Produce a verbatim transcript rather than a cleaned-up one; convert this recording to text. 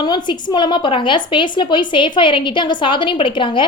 One one six மூலமாக போகிறாங்க. ஸ்பேஸில் போய் சேஃபாக இறங்கிட்டு அங்கே சாதனையும் படைக்கிறாங்க.